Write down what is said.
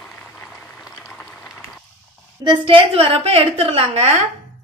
இந்த ஸ்டேஜ் வரப்ப எடுத்துடலாங்க.